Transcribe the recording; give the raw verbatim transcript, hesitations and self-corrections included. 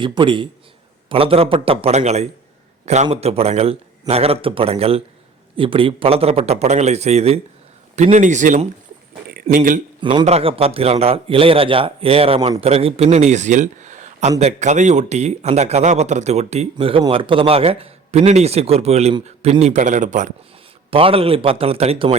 இப்படி பலதரப்பட்ட படங்களை, கிராமத்து படங்கள், நகரத்து படங்கள், இப்படி பலதரப்பட்ட படங்களை செய்து பின்னணி இசையிலும் நீங்கள் நன்றாக பார்த்தீர்கள் என்றால் இளையராஜா, ஏஆர் ரஹ்மான் பிறகு பின்னணி இசையில் அந்த கதையை ஒட்டி, அந்த கதாபாத்திரத்தை ஒட்டி மிகவும் அற்புதமாக பின்னணி இசை கோர்ப்புகளையும் பின்னி பெடலெடுப்பார். பாடல்களை பார்த்தாலும் தனித்துவமாக.